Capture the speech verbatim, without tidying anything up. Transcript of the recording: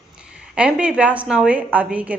એમ બી વ્યાસ નાઓએ આવી.